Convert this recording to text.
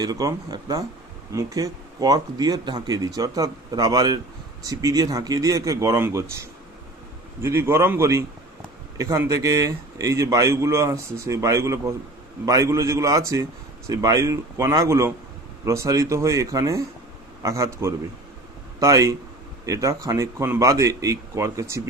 এরকম একটা মুখে কর্ক দিয়ে ঢাকিয়ে দিচ্ছি, অর্থাৎ রাবারের ছিপি দিয়ে ঢাকিয়ে দিয়ে একে গরম করছি। যদি গরম করি, এখান থেকে এই যে বায়ুগুলো আসছে, সেই বায়ুগুলো যেগুলো আছে সেই বায়ুর কণাগুলো প্রসারিত হয়ে এখানে আঘাত করবে। তাই এটা খানিকক্ষণ বাদে এই কর্কের ছিপি।